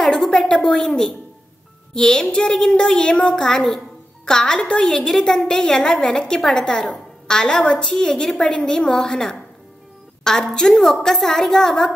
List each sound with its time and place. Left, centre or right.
0.1 s a sound: centre
0.5 s a woman's voice: centre
7.9 s a woman's voice: centre